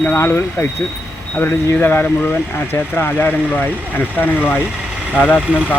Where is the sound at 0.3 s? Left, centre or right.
Left.